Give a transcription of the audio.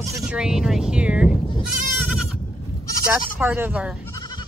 The drain right here. That's part of our